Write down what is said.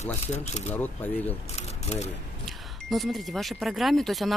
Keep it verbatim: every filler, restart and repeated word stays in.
Властям, чтобы народ поверил мэрии. Ну, смотрите, в вашей программе, то есть она.